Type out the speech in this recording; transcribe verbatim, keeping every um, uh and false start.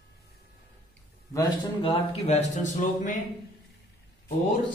Western घाट की western slope में और।